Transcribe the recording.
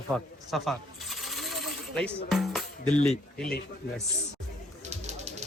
Safar. Place? Delhi. Delhi. Yes.